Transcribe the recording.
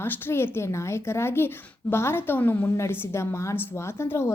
ರಾಷ್ಟ್ರೀಯತೆಯ ನಾಯಕರಾಗಿ ಭಾರತವನ್ನು ಮುನ್ನಡೆಸಿದ ಮಹಾನ್ ಸ್ವಾತಂತ್ರ್ಯ.